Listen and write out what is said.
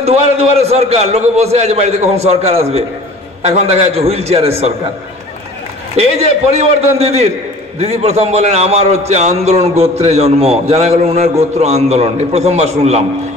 দুয়ারে দুয়ারে সরকার, লোকে বসে আছে বাড়িতে কখন সরকার আসবে। এখন দেখা যাচ্ছে হুইল চেয়ারের সরকার। এই যে পরিবর্তন দিদির, দিদি প্রথম বলেন আমার হচ্ছে আন্দোলন গোত্রে জন্ম, জানা গেল ওনার গোত্র আন্দোলন, এই প্রথমবার শুনলাম।